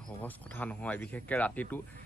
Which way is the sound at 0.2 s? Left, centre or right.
Centre.